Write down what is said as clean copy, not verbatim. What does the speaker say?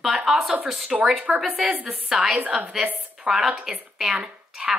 But also for storage purposes, the size of this product is fantastic.